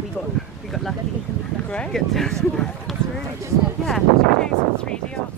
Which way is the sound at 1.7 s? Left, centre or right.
Centre.